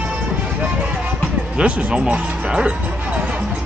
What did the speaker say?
This is almost better.